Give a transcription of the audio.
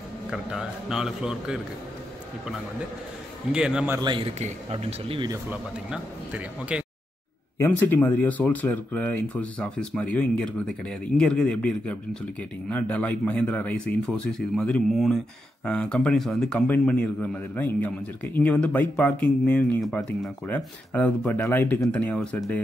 கரெக்டாக 4 ஃப்ளோருக்கு இருக்குது. இப்போ நாங்கள் வந்து இங்கே என்ன மாதிரிலாம் இருக்குது அப்படின்னு சொல்லி வீடியோ ஃபுல்லாக பார்த்தீங்கன்னா தெரியும். ஓகே, எம்சிட்டி மாதிரியோ சோல்ஸில் இருக்கிற இன்ஃபோசிஸ் ஆஃபீஸ் மாதிரியோ இங்கே இருக்கிறது கிடையாது. இங்கே இருக்கிறது எப்படி இருக்குது அப்படின்னு சொல்லி கேட்டிங்கன்னா, டெலாய்ட், மஹேந்திரா ரைஸ், இன்ஃபோசிஸ் இது மாதிரி 3 கம்பெனிஸ் வந்து கம்பைன் பண்ணி இருக்கிற மாதிரி தான் இங்கே அமைஞ்சிருக்கு. இங்கே வந்து பைக் பார்க்கிங்னே நீங்கள் பார்த்தீங்கன்னா கூட, அதாவது இப்போ டெலாய்ட்டுக்குன்னு தனியாக ஒரு செட்டு,